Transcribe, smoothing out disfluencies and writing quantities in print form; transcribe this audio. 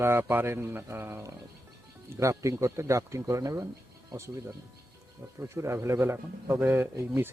পারেন গ্রাফটিং করতে, গ্রাফটিং করে নেবেন, অসুবিধা নেই, প্রচুর অ্যাভেলেবেল এখন। তবে এই মিস।